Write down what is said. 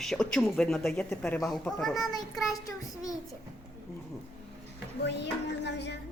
От чому ви надаєте перевагу паперовій? Вона найкраща у світі. Бо її можна взяти.